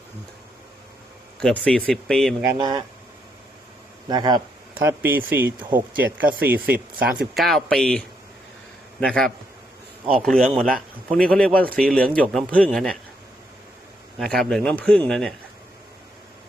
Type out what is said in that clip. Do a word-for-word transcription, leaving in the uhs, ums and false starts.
เกือบ สี่สิบ ปีเหมือนกันนะฮะ นะครับ ถ้าปี สี่หกเจ็ด ก็ สี่สิบ สามสิบเก้า ปี นะครับ ออกเหลืองหมดละ พวกนี้เขาเรียกว่าสีเหลืองหยกน้ำผึ้งนะเนี่ย นะครับ เหลืองน้ำผึ้งนะเนี่ย